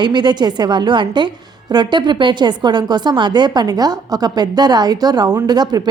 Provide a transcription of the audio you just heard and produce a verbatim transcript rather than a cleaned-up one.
మీదే చేసేవాళ్ళు. అంటే రొట్టె ప్రిపేర్ చేసుకోవడం కోసం అదే పనిగా ఒక పెద్ద రాయితో రౌండ్గా ప్రిపేర్.